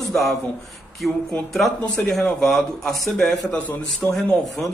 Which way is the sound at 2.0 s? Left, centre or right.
Left.